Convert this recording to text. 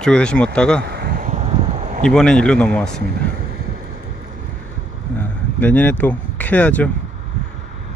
쪽에서 심었다가 이번엔 일로 넘어왔습니다. 내년에 또 캐야죠.